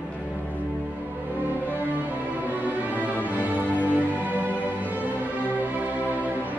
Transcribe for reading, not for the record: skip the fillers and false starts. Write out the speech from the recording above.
(no speech)